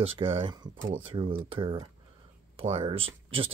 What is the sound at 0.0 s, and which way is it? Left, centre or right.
Speech, right.